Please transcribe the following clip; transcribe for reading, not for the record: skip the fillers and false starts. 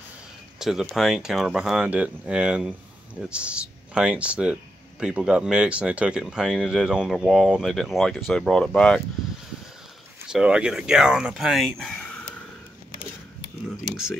to the paint counter behind it, and it's paints that people got mixed and they took it and painted it on their wall and they didn't like it, so they brought it back. So I get a gallon of paint. I don't know if you can see.